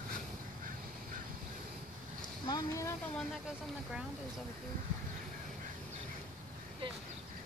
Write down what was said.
Mom, you know the one that goes on the ground is over here? Yeah.